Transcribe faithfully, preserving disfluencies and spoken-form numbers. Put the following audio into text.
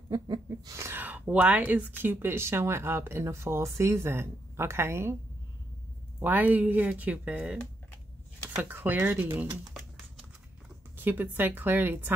Why is Cupid showing up in the fall season? Okay. Why are you here, Cupid? For clarity. Cupid said clarity.